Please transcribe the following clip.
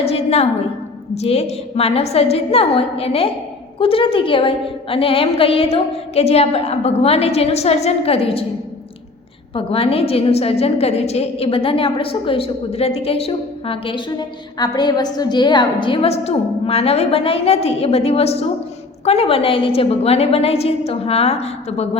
સર્જિત ના હોય, જે માનવ સર્જિત ના હોય એને કુદરતી કહેવાય. અને એમ કહીએ તો કે જે ભગવાને જેનું સર્જન કર્યું છે, ભગવાને જેનું સર્જન કર્યું છે એ બધાને આપણે શું કહીશું? કુદરતી કહીશું? હા, કહીશું ને. આપણે એ વસ્તુ જે વસ્તુ માનવે બનાવી નથી એ બધી વસ્તુ કોને બનાવેલી છે? ભગવાને બનાવી છે? તો હા, તો ભગવાન.